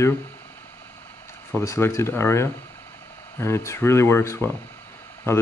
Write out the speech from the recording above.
For the selected area, and it really works well. Now